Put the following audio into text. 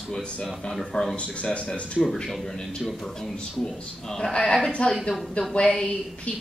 Moskowitz, founder of Harlem Success, has two of her children in two of her own schools. But I would tell you the way people.